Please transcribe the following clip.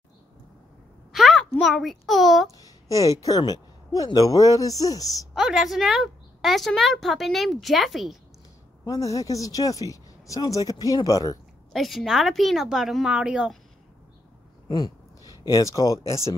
Hi, Mario. Hey, Kermit, what in the world is this? Oh, that's an SML puppet named Jeffy. What the heck is a Jeffy? Sounds like a peanut butter. It's not a peanut butter, Mario. And it's called